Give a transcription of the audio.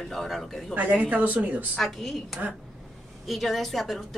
Ahora lo que dijo. Allá en Estados Unidos. Aquí. Ah. Y yo decía, pero usted